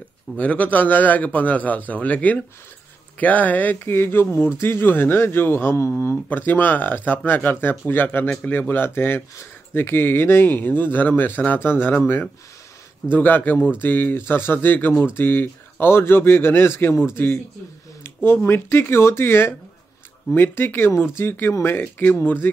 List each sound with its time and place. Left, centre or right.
0.4 s speech: left
6.2 s speech: left
13.1 s speech: left
18.0 s speech: left